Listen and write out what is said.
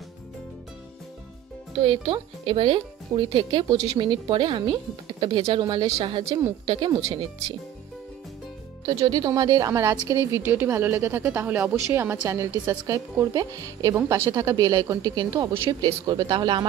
তো এই তো এবারে 20 থেকে 25 মিনিট পরে আমি একটা ভেজা রুমালের সাহায্যে মুখটাকে মুছে নিচ্ছি। তো যদি তোমাদের আমার আজকের এই ভিডিওটি ভালো লেগে থাকে তাহলে অবশ্যই আমার চ্যানেলটি সাবস্ক্রাইব করবে এবং পাশে থাকা বেল আইকনটি কিন্তু অবশ্যই প্রেস করবে, তাহলে আমার।